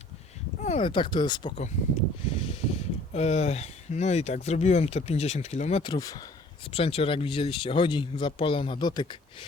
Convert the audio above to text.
Ale tak to jest spoko. No i tak, zrobiłem te 50 km. Sprzęcior, jak widzieliście, chodzi, zapalał na dotyk.